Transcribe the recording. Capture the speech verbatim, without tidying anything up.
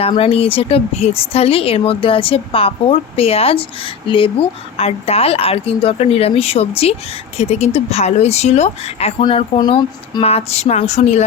আমরা নিয়েছি একটা ভেজ থালি, এর মধ্যে আছে পাঁপড়, পেঁয়াজ, লেবু আর ডাল, আর কিন্তু একটা নিরামিষ সবজি। খেতে কিন্তু ভালোই ছিল। এখন আর কোনো মাছ মাংস নিলাম।